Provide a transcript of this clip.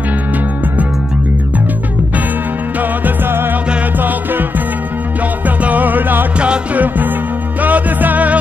Le désert des tortues, l'enfer de la capture, le désert.